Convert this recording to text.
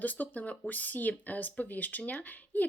Доступними усі сповіщення. І